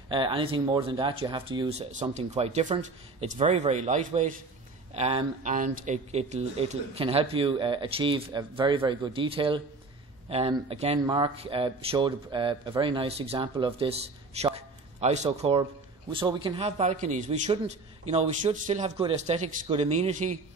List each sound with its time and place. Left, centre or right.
0.1 s speech: centre